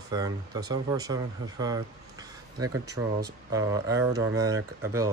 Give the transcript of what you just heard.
Fin. The 747 has five controls aerodynamic ability.